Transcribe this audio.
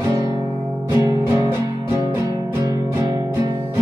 (no speech)